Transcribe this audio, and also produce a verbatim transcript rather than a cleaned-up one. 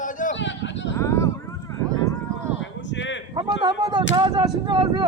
한 번 더, 한 번 더. 자, 자, 신중하세요.